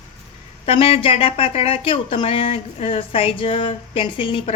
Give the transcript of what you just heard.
તમે જાડા પાતળા કેવું, તમે સાઈઝ પેન્સિલની.